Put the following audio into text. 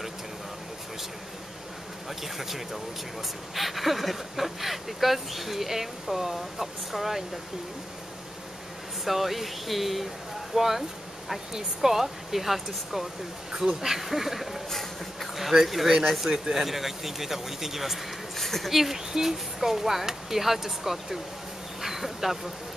るっていうのが目標にしてるんで、アキラが決めたら僕決めますよ。 Because he aim for top scorer in the team. So if he won, he score, he has to score too. Cool. Very, very nice way to アキ end. ラが1点決めたら僕2点決めますって言ってください。 If he score one, he has to score two. Double.